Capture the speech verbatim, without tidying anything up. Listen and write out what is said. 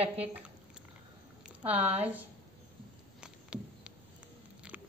Traffic आज।